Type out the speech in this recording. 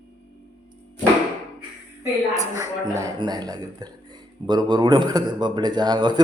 नाही नाही लागत तर बरोबर उड्या मारतात बाबड्याच्या अंगावर.